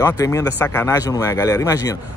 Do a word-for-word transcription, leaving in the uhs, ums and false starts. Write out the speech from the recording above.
É uma tremenda sacanagem, não é, galera? Imagina,